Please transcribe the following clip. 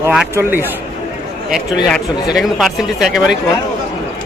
ও 48, 41, 48। এটা কিন্তু পার্সেন্টেজ একেবারেই কম।